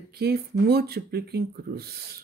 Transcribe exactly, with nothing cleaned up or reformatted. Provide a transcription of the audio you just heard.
Aqui multiplico em cruz.